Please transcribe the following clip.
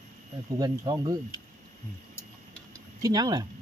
ໄປຜູ້ເພິ່ນສອງຄືນ. ກິນຫຍັງລະ?